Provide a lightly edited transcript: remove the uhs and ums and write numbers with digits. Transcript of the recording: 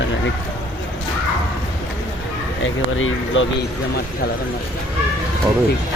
একেবারে লগে ঈদগাহ মাঠ, খেলার মাঠ। হবে। ঠিক।